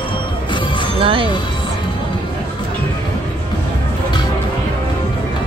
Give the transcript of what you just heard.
Nice.